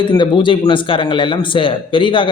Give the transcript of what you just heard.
இந்த பூஜை புனஸ்காரங்கள் எல்லாம் பெரிதாக.